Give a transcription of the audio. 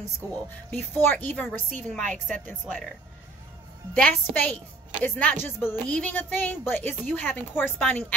School before even receiving my acceptance letter. That's faith. It's not just believing a thing, but it's you having corresponding